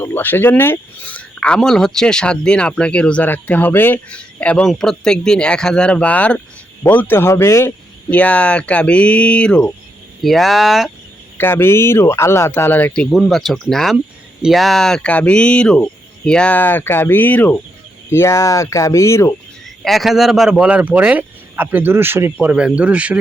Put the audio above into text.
সেজন্যে আমল হচ্ছে 7 দিন আপনাকে রোজা রাখতে হবে এবং প্রত্যেক দিন 1000 বার বলতে হবে ইয়া কাবীরু, ইয়া কাবীরু। আল্লাহ তাআলার একটি গুণবাচক নাম ইয়া কাবীরু, ইয়া কাবীরু, ইয়া কাবীরু। 1000 বার বলার পরে আপনি দুরূদ শরীফ পড়বেন। দুরূদ শরীফ।